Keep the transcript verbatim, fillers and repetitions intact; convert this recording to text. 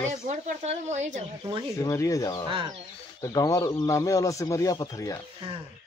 Vote पड़ता तो वहीं जाओ। वहीं। सिमरिया जाओ। हाँ। तो गाँव नामे वाला सिमरिया पथरिया। हाँ।